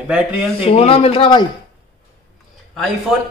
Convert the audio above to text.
Battery health सोना मिल रहा भाई। आईफोन।